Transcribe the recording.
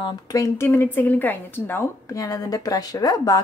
20 minutes എങ്കിലും കഴിഞ്ഞിട്ടുണ്ടാവും. അപ്പം ഞാനതിന്റെ pressure